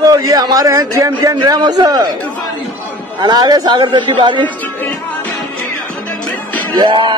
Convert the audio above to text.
तो ये हमारे हैं चैंपियन रेमो सर। और आगे सागर सर की बारी।